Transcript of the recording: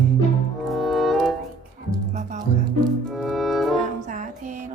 เบาๆครับ องศาเท